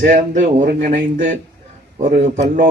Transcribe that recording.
சேர்ந்து ஒருங்கிணைந்து ஒரு.